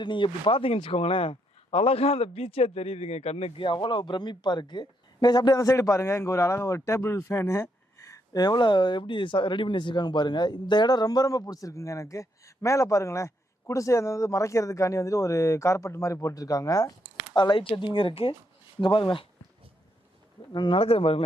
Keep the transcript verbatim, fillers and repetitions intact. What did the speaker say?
நீங்கள் இப்படி பார்த்தீங்கன்னு வச்சுக்கோங்களேன், அழகாக அந்த பீச்சே தெரியுதுங்க கண்ணுக்கு. அவ்வளோ பிரமிப்பாக இருக்குது. நெக்ஸ்ட் அப்படியே அந்த சைடு பாருங்கள், இங்கே ஒரு அழகாக ஒரு டேபிள் ஃபேனு எவ்வளோ எப்படி ரெடி பண்ணி வச்சுருக்காங்க பாருங்கள். இந்த இடம் ரொம்ப ரொம்ப பிடிச்சிருக்குங்க எனக்கு. மேலே பாருங்களேன், குடிசை அந்த வந்து மறைக்கிறதுக்காண்டி வந்துட்டு ஒரு கார்பெட் மாதிரி போட்டிருக்காங்க. லைட் செட்டிங் இருக்குது. இங்கே பாருங்க, நான் நடக்கிறேன் பாருங்களேன்.